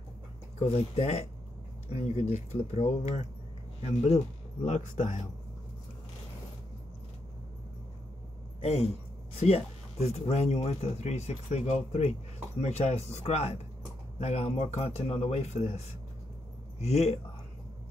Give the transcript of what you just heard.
It goes like that, and you can just flip it over, and blue, Lux style. Hey, so yeah, this is the brand new Insta360 Go 3. So make sure you subscribe. I got more content on the way for this. Yeah.